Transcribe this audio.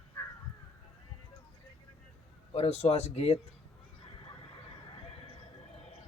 परत श्वास घेत.